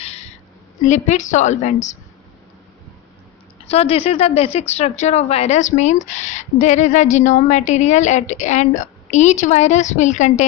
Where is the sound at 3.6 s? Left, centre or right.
Left.